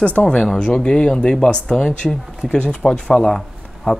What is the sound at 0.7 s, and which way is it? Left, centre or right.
Speech, left.